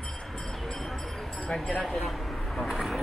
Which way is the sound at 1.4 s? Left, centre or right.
Centre.